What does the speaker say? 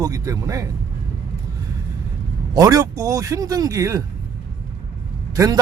거기 때문에 어렵고 힘든 길 된다.